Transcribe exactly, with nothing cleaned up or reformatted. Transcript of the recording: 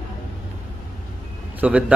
So with that.